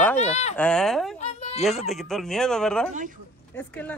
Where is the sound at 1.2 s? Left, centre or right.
Centre.